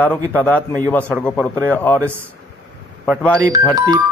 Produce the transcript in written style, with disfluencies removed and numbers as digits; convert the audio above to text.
हजारों की तादाद में युवा सड़कों पर उतरे और इस पटवारी भर्ती।